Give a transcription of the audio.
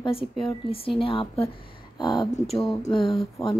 पास ये pure glycerine है। आप जो।